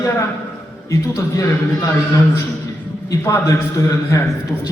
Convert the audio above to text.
Віра, і тут від Віри вилітають наушники і падають в той рентген, в ту.